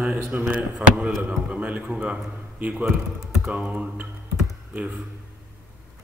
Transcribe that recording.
इसमें मैं फार्मूला लगाऊंगा, मैं लिखूंगा equal count if.